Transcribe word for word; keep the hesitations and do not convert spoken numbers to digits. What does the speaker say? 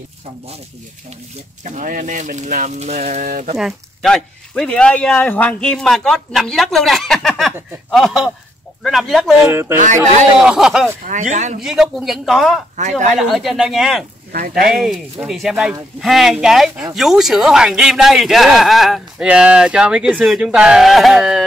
Xong bó được thì xong anh ghép. Rồi anh em mình làm uh, rồi. Rồi quý vị ơi, hoàng kim mà có nằm dưới đất luôn nè. Ồ, nó nằm dưới đất luôn. Từ, từ, từ, từ, dưới, dưới gốc cũng vẫn có, chứ không phải là ở trên đâu nha. Đây quý vị xem đây, hai cái vú sữa hoàng kim đây. Bây giờ cho mấy cái sư chúng ta.